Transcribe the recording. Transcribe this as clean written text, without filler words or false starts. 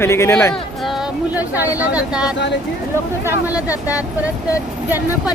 खाली गेलेला आहे. मुलं शाळेला जातात, लोक कामाला जातात, परत ज्यांना.